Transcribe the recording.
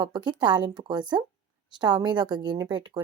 పప్పుకి తాలింపు కోసం స్టవ్ మీద ఒక గిన్నె పెట్టుకుని.